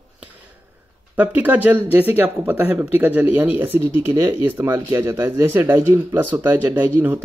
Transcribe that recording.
पेप्टिका jail, जैसे कि आपको पता है, पेप्टिका जेल यानी एसिडिटी के लिए ये इस्तेमाल किया जाता है। जैसे डाइजीन प्लस होता है, डाइजीन होता